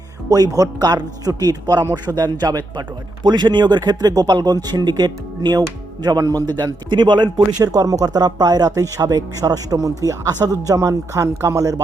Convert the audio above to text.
ওই ভোট কারচুপির পরামর্শ দেন জাবেদ পাটোয়ারী। পুলিশের নিয়োগের ক্ষেত্রে গোপালগঞ্জ সিন্ডিকেট নিয়েও জবানবন্দি দেন। তিনি বলেন, পুলিশের কর্মকর্তারা প্রায় রাতেই সাবেক স্বরাষ্ট্রমন্ত্রী আসাদুজ্জামান খান কামালের